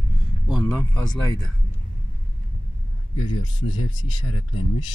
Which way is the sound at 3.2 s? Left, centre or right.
Left.